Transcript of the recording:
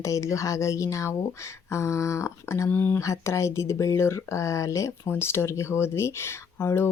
ಇದ್ಲು. ಹಾಗಾಗಿ ನಾವು ನಮ್ಮ ಹತ್ತಿರ ಇದ್ದಿದ್ದು ಬೆಳ್ಳೂರು ಅಲ್ಲೇ ಫೋನ್ ಸ್ಟೋರ್ಗೆ ಹೋದ್ವಿ. ಅವಳು.